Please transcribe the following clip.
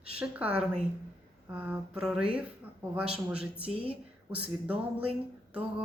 Шикарний прорив у вашому житті, усвідомлень того,